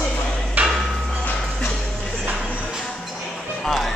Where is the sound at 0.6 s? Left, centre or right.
Right.